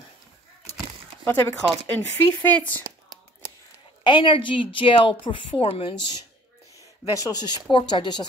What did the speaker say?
Wat heb ik gehad? Een Vifit Energy Gel Performance. Wessel is een sporter, dus dat